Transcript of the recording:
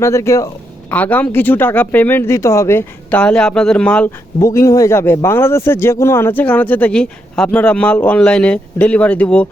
আপনাদেরকে আগাম কিছু টাকা পেমেন্ট দিতে হবে, তাহলে আপনাদের মাল বুকিং হয়ে যাবে। বাংলাদেশের যে কোনো আনাচে কানাচে থেকে আপনারা মাল অনলাইনে ডেলিভারি দিব।